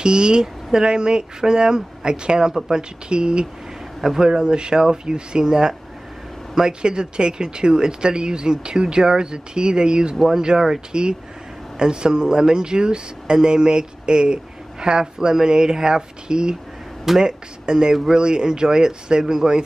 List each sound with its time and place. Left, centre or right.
0.0 s speech: right
10.1 s speech: centre
10.9 s speech: right